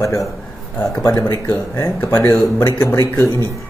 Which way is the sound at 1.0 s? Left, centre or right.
Left.